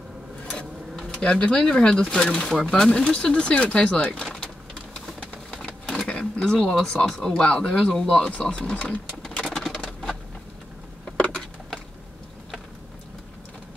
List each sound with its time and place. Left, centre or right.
0.9 s speech: centre
4.2 s sewing machine: centre
6.0 s speech: centre
9.4 s patter: centre
11.1 s a sound: left